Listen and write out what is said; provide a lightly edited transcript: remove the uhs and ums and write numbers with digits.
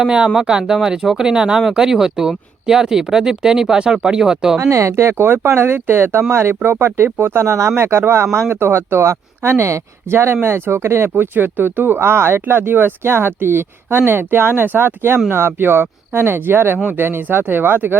તમે આ મકાન તમારી છોકરીના નામે કર્યું હતું ત્યારથી પ્રદીપ તેની પાછળ પડ્યો હતો અને તે કોઈ પણ રીતે તમારી પ્રોપર્ટી પોતાના નામે કરવા માંગતો હતો. અને જ્યારે મેં છોકરીને પૂછ્યું હતું, તું આ એટલા દિવસ ક્યાં હતી અને તે આને સાથ કેમ ન આપ્યો? અને જ્યારે હું તેની સાથે વાત